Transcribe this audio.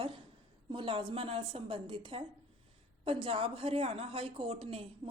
ملازماں نال سمبندھت ہے۔ پنجاب ہریانہ ہائی کورٹ نے۔